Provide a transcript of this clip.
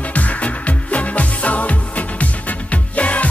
You're my song. Yeah.